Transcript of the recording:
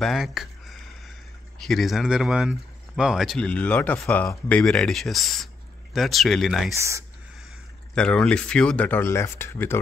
Back. Here is another one. Wow, actually a lot of baby radishes. That's really nice. There are only few that are left without.